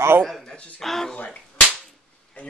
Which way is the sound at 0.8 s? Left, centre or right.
Centre.